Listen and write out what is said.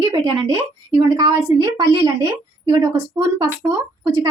పెట్టానండి. ఇదిగోండి కావాల్సింది పల్లీలండి. ఇదిగోండి ఒక స్పూన్ పసుపు, కొంచెం.